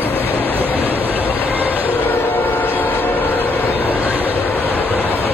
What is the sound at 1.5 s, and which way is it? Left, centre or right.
Vehicle, right.